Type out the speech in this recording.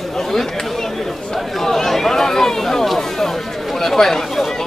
Como la Spider.